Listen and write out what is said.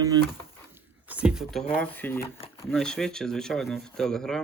Всі фотографії найшвидше, звичайно, в Telegram.